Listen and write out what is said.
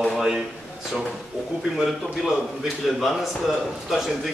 se okupimo, jer je to bila 2012. Tačnije.